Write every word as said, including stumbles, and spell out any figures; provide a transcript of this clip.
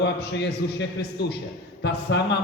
Przy Jezusie Chrystusie. Ta sama.